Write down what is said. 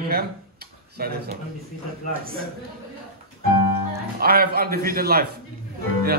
Silencer. Undefeated life. I have undefeated life. Yeah.